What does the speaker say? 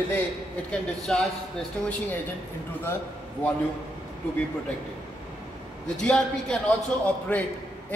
Delay, it can discharge the extinguishing agent into the volume to be protected. The GRP can also operate.